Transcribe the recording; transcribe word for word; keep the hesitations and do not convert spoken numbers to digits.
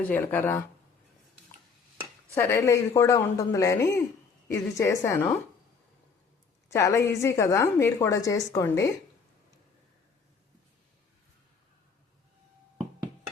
జీలకర్ర. సరేలే ఇది కూడా ఉంటుందిలే అని ఇది చేశాను. చాలా ఈజీ కదా, మీరు కూడా చేసుకోండి.